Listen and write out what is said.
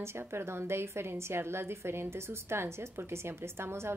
Perdón, de diferenciar las diferentes sustancias, porque siempre estamos hablando.